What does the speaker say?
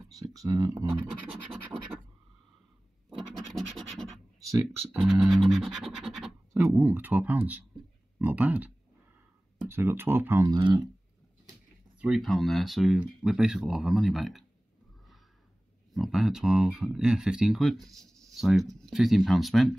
6, 1, 6, and oh, ooh, £12. Not bad. So we've got £12 there, £3 there, so we've basically got all of our money back. Not bad, 12, yeah, 15 quid. So £15 spent.